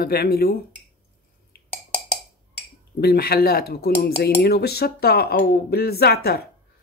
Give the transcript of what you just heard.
بيعملوا بالمحلات، بيكونوا مزينينه بالشطة أو بالزعتر.